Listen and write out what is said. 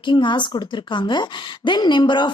Working hours கொடுத்துருக்காங்க. Then number of